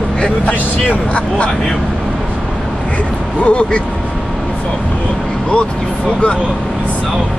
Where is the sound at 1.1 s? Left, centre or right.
Left.